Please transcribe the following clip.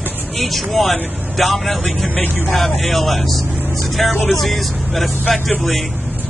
Each one dominantly can make you have ALS. It's a terrible disease that effectively